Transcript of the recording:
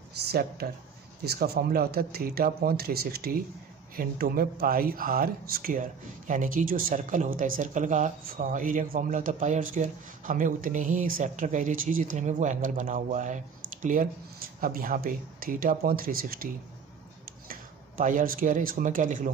Sector, जिसका formula होता है theta upon 360 into में पाई are square. यानी कि जो सर्कल होता है, सर्कल का एरिया का फॉर्मूला होता है पाई are square. हमें उतने ही सेक्टर का एरिया चाहिए जितने में वो एंगल बना हुआ है। क्लियर। अब यहाँ पे theta upon 360 pi r square है, इसको मैं क्या लिख लूँ?